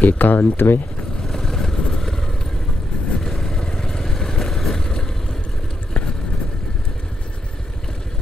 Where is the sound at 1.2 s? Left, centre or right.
Centre.